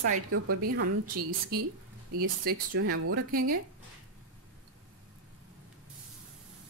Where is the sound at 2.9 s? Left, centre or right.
Right.